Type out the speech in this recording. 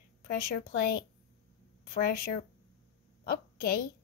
Pressure plate, pressure, okay.